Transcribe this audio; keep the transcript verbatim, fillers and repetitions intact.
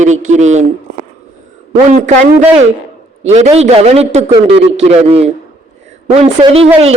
இருக்கிறேன்? உன் கண்கள் எதை கவனித்துக் கொண்டிருக்கிறது? உன் செவிகள்.